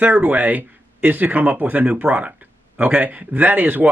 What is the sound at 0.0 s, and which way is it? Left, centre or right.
A man's voice, right.